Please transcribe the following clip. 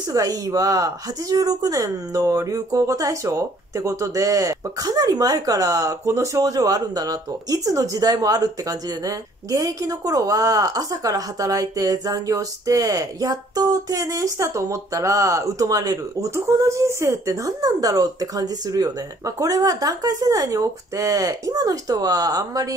スがいいは86年の流行語大賞ってことで、かなり前からこの症状はあるんだなと。いつの時代もあるって感じでね。現役の頃は朝から働いて残業して、やっと定年したと思ったら疎まれる。男の人生って何なんだろうって感じするよね。これは団塊世代に多くて、今の人はあんまり